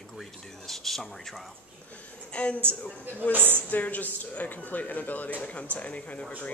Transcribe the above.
Agreed to do this summary trial. And was there just a complete inability to come to any kind of agreement?